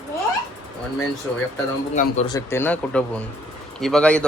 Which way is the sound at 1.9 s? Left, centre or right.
Left.